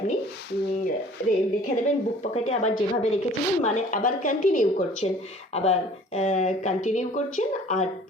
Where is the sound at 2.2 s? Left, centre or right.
Left.